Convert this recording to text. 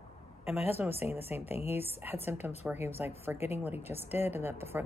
And my husband was saying the same thing. He's had symptoms where he was like forgetting what he just did and that the front